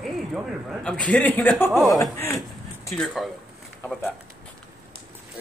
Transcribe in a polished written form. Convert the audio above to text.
Hey, do you want me to run? I'm kidding, no. Oh. To your car, though. How about that?